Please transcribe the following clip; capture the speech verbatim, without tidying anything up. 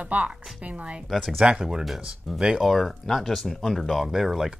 A box, being like... That's exactly what it is. They are not just an underdog, they are like